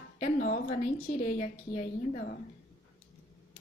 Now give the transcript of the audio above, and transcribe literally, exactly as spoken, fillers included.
É nova, nem tirei aqui ainda, ó.